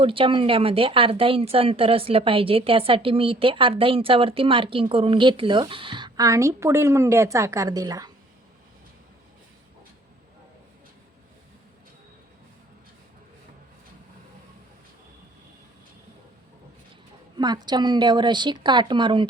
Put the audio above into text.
पुढच्या मुंड्यामध्ये अर्धा इंच अंतर असलं पाहिजे, त्यासाठी मी इथे अर्धा इंचावरती मार्किंग करून घेतलं आणि पुढील मुंड्याचा आकार दिला. मागच्या मुंड्यावर अशी काट मारून.